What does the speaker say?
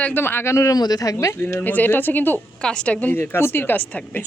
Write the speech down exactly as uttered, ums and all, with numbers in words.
একদম আগানুরের মধ্যে থাকবে। এই যে এটা হচ্ছে কিন্তু কাজটা একদম পুঁতির কাজ থাকবে।